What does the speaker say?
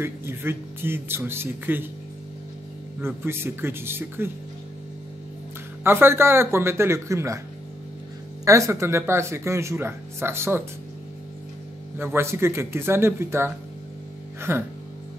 Il veut dire son secret, le plus secret du secret. En fait, quand elle commettait le crime là, elle ne s'attendait pas à ce qu'un jour là, ça sorte. Mais voici que quelques années plus tard, hein,